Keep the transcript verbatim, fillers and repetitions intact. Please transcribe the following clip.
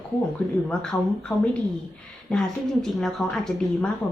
คู่ของคนอื่นว่าเขาเขาไม่ดีนะคะ ซึ่งจริง ๆ แล้วเขาอาจจะดีมากกว่า